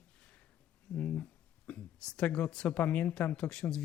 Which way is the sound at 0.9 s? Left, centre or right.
Left.